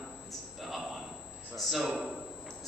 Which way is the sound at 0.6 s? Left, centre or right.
Centre.